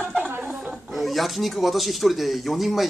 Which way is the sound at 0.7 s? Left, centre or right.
Centre.